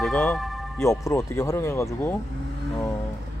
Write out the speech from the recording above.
내가 이 어플을 어떻게 활용해 가지고.